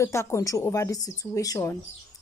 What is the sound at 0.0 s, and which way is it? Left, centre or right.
A woman's voice, left.